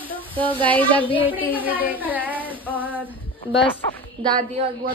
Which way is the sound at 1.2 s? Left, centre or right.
Centre.